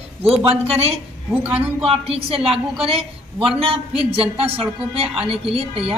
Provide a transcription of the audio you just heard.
वो बंद करें, भू कानून को आप ठीक से लागू करें, वरना फिर जनता सड़कों पे आने के लिए तैयार।